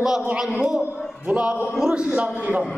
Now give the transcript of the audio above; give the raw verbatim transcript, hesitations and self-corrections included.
Anhu bularga urush e'lon qilgan.